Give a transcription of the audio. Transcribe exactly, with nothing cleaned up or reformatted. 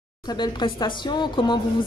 Très belle prestation. Comment vous vous